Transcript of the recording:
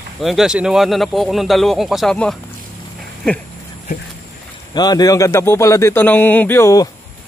Ayun guys, iniwanan na po ako ng dalawa kong kasama. Yan, ang ganda po pala dito ng view.